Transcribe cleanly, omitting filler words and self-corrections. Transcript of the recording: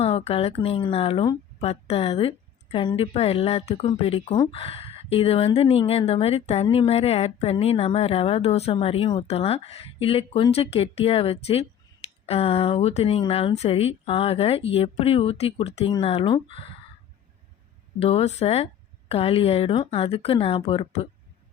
மாவு கலக்குனீங்கனாலும் பத்தாது. கண்டிப்பாக எல்லாத்துக்கும் பிடிக்கும். இதை வந்து நீங்கள் இந்த மாதிரி தண்ணி மாதிரி ஆட் பண்ணி நம்ம ரவா தோசை மாதிரியும் ஊற்றலாம். இல்லை கொஞ்சம் கெட்டியாக வச்சு ஊற்றுனீங்கனாலும் சரி. ஆக எப்படி ஊற்றி கொடுத்தீங்கனாலும் தோசை காலி ஆகிடும். அதுக்கு நான் பொறுப்பு.